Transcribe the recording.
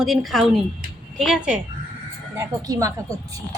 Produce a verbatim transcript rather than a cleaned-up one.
কোনোদিন খাওনি, ঠিক আছে? দেখো কি মাখা করছি।